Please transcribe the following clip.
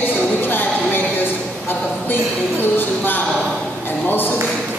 We tried to make this a complete inclusion model, and most of the